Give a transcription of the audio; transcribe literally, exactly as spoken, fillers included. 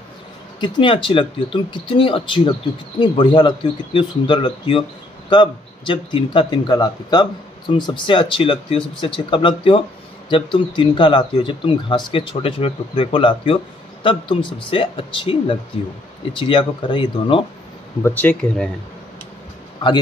कितनी अच्छी लगती हो तुम, कितनी अच्छी लगती हो, कितनी बढ़िया लगती हो, कितनी सुंदर लगती हो। कब? जब तिनका तिनका लाती। कब तुम सबसे अच्छी लगती हो, सबसे अच्छी कब लगती हो? जब तुम तिनका लाती हो, जब तुम घास के छोटे छोटे टुकड़े को लाती हो, तब तुम सबसे अच्छी लगती हो। ये चिड़िया को कह रहे हैं, ये दोनों बच्चे कह रहे हैं। आगे।